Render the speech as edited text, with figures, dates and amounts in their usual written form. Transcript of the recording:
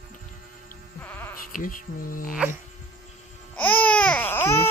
Excuse me. Excuse.